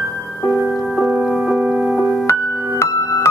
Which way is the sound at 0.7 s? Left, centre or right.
Centre.